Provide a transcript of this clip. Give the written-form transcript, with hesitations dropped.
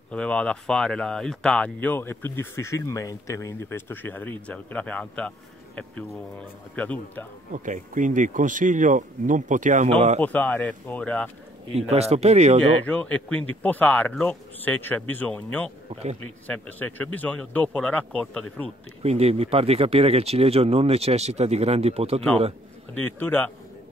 Dove vado a fare il taglio e più difficilmente quindi questo cicatrizza, perché la pianta è più adulta. Ok, quindi consiglio: non potiamola. Non potare ora in questo periodo ciliegio, e quindi potarlo se c'è bisogno, sempre se c'è bisogno, dopo la raccolta dei frutti. Quindi mi pare di capire che il ciliegio non necessita di grandi potature. No, addirittura.